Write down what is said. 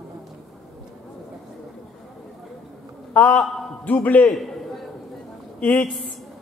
A doublé X.